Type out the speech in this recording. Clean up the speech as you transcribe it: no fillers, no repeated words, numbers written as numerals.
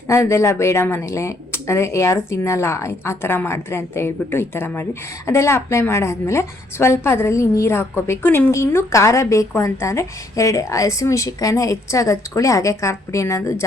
ನಾನು ಅದೆಲ್ಲ ಬೇಡ ಮನೇಲೆ, ಅಂದರೆ ಯಾರೂ ತಿನ್ನಲ್ಲ ಆ ಥರ ಮಾಡಿದ್ರೆ ಅಂತ ಹೇಳ್ಬಿಟ್ಟು ಈ ಥರ ಮಾಡಿ. ಅದೆಲ್ಲ ಅಪ್ಲೈ ಮಾಡಾದಮೇಲೆ ಸ್ವಲ್ಪ ಅದರಲ್ಲಿ ನೀರು ಹಾಕ್ಕೋಬೇಕು. ನಿಮ್ಗೆ ಇನ್ನೂ ಖಾರ ಬೇಕು ಅಂತ ಅಂದರೆ ಎರಡು ಹಸಿಮೆಣ್ಸಿನ್ಕಾಯಿನ ಹೆಚ್ಚಾಗಿ ಹಚ್ಕೊಳ್ಳಿ. ಹಾಗೆ ಖಾರದ ಪುಡಿ ಏನಾದರೂ.